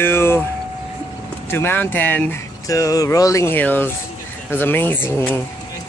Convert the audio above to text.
To mountain, to rolling hills. It was amazing.